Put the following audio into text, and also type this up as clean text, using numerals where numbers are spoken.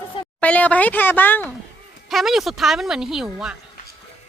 ไปเร็วไปให้แพรบ้าง แพรมันอยู่สุดท้ายมันเหมือนหิวอ่ะ